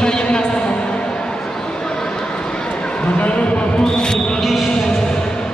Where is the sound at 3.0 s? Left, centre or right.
Left.